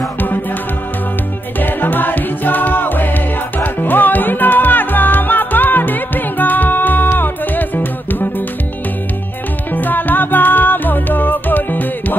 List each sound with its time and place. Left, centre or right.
1.6 s music: left
9.7 s music: left